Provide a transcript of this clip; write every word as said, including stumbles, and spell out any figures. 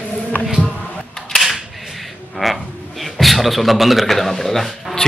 हाँ, सारा सौदा बंद करके जाना पड़ेगा।